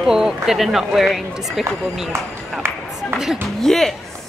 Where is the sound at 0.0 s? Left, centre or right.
Centre.